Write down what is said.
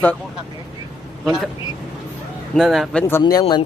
นั่นนะเป็นสำเนียงเหมือน